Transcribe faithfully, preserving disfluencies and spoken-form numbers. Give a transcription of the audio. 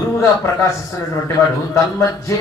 గురువుగా ప్రకాశిస్తున్నటువంటి వాడు తన్మధ్యే.